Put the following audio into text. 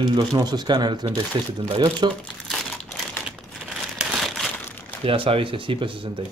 Los nuevos escáneres 3678. Ya sabéis, es IP65.